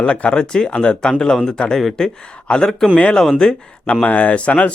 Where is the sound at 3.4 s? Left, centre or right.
Left.